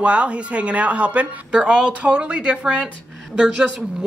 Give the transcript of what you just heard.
While he's hanging out helping. They're all totally different. They're just